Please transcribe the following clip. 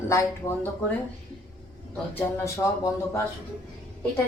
Light বন্ধ করে দরজা জানলা সব বন্ধ করা, শুধু এটা।